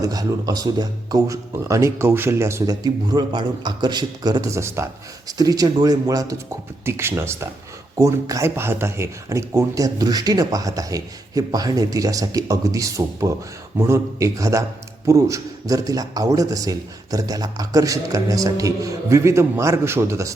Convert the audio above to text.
घालून असू द्या, अनेक कौशल्य असू द्या, ती भुरळ पाडून आकर्षित करतच असतात. स्त्रीचे डोळे मुळातच खूप तीक्ष्ण असतात. कोण काय पाहत आहे आणि कोणत्या दृष्टीनं पाहत आहे हे पाहणे तिच्यासाठी अगदी सोपं. म्हणून एखादा पुरुष जर तिला आवडत असेल तर त्याला आकर्षित करण्यासाठी विविध मार्ग शोधत असतात.